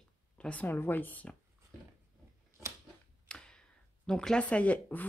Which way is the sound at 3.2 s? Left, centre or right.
Centre.